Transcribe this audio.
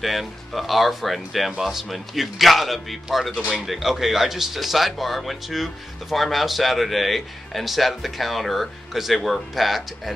Dan, our friend Dan Bosselman, you gotta be part of the Wingding. Okay, I just, a sidebar, went to the farmhouse Saturday and sat at the counter because they were packed, and